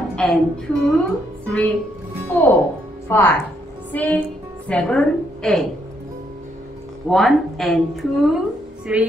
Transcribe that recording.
And 2, 3, 4, 5, 6, 7, 8. 1 and 2, 3.